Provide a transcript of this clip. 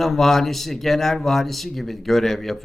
Valisi, genel Valisi gibi görev yapıyor.